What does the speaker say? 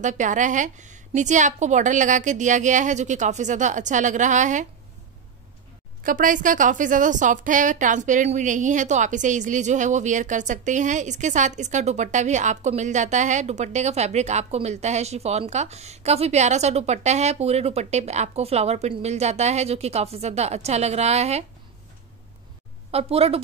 प्यारा है। नीचे आपको बॉर्डर लगा के दिया गया है जो कि काफ़ी ज़्यादा अच्छा लग रहा है। कपड़ा इसका काफ़ी ज़्यादा सॉफ्ट है, ट्रांसपेरेंट भी नहीं है, तो आप इसे इजीली जो है वो वियर कर सकते हैं। इसके साथ इसका दुपट्टा भी आपको मिल जाता है। दुपट्टे का फैब्रिक आपको मिलता है शिफॉन का। काफ़ी प्यारा सा दुपट्टा है। पूरे दुपट्टे पे आपको फ्लावर प्रिंट मिल जाता है जो कि काफ़ी ज़्यादा अच्छा लग रहा है। और पूरा